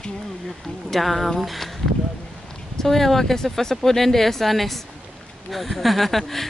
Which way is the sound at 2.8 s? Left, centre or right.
Centre.